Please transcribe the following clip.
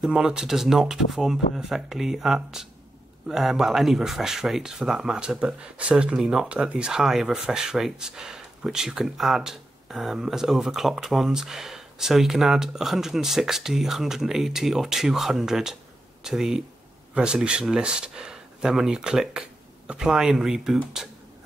The monitor does not perform perfectly at, well, any refresh rate for that matter, but certainly not at these higher refresh rates, which you can add as overclocked ones. So you can add 160, 180 or 200 to the resolution list. Then when you click apply and reboot,